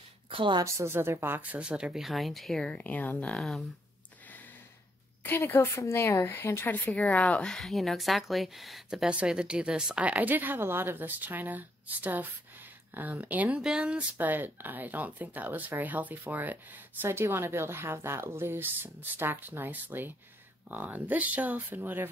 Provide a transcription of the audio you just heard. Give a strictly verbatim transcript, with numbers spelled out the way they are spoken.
Collapse those other boxes that are behind here and um, kind of go from there and try to figure out, you know, exactly the best way to do this. I, I did have a lot of this china stuff um, in bins, but I don't think that was very healthy for it. So I do want to be able to have that loose and stacked nicely on this shelf and whatever.